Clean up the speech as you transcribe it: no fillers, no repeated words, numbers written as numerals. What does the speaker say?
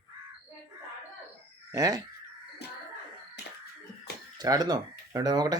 ഏ, ചാടുന്നോ? എവിടെ നോക്കട്ടെ.